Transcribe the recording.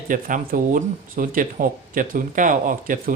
730 076 709 ออก